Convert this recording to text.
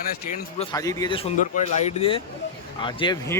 এখানে স্ট্যান্ড পুরো সাজিয়ে দিয়েছে সুন্দর করে লাইট দিয়ে, আর যে ভিড়।